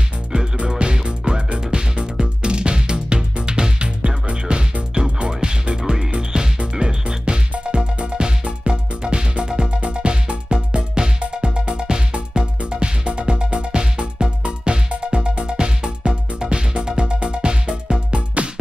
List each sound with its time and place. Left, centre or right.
0.7 s music: right
5.8 s music: centre
6.1 s music: right